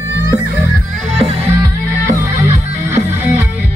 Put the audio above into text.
(no speech)